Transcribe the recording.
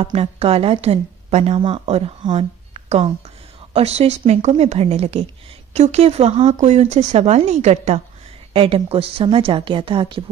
अपना काला धन पनामा और हांगकांग और स्विस बैंकों में भरने लगे, क्योंकि वहां कोई उनसे सवाल नहीं करता। एडम को समझ आ गया था कि वो।